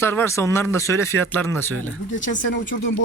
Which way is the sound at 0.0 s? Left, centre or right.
Centre.